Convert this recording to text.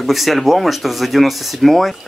Как бы все альбомы, что за 97-й.